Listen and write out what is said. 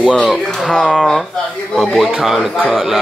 World, huh? My boy Kai in the cut, like.